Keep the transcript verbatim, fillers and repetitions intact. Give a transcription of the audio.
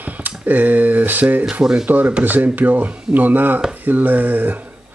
Eh, se il fornitore per esempio non ha il